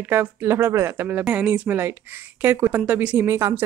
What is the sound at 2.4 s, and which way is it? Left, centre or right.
Speech, right.